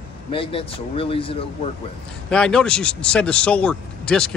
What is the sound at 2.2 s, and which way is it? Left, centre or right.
Speech, centre.